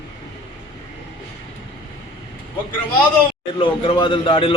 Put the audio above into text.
ఉగ్రవాదం ఉగ్రవాదుల దాడిలో.